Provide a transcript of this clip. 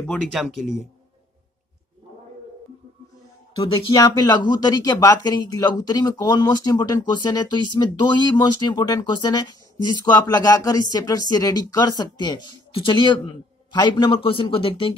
Board exam के लिए। तो देखिए यहाँ पे लघुत्तरी के बात करेंगे कि लघुत्तरी में कौन most important question है, तो इसमें दो ही most important question है जिसको आप लगाकर इस चैप्टर से रेडी कर सकते हैं। तो चलिए 5 नंबर क्वेश्चन को देखते हैं।